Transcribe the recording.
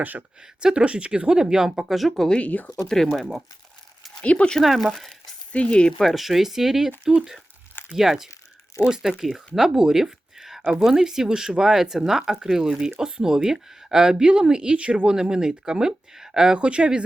Це трошечки згодом я вам покажу, коли їх отримаємо. І починаємо з цієї першої серії. Тут 5 ось таких наборів. Вони всі вишиваються на акриловій основі білими і червоними нитками. Хоча